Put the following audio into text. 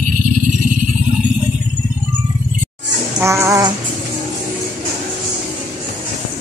Ah.